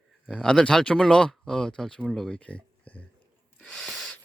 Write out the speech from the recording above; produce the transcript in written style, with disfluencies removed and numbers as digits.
아들 잘 주물러. 잘 주물러 이렇게. 예.